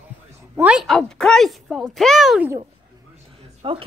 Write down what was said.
Why, of course, will tell you. Okay.